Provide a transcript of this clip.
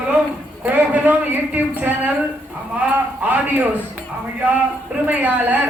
Gokulam YouTube channel ஆமா audios ஆமையா உரிமையாளர்.